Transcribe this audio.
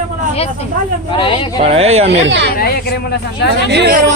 Para ella, mire. Para ella queremos la sandalia.